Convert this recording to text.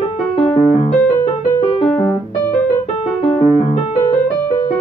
(no speech)